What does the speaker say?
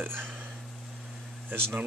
Is number.